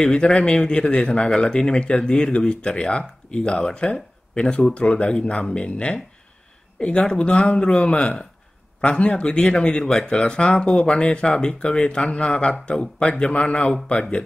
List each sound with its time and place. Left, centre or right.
0.1 s speech: centre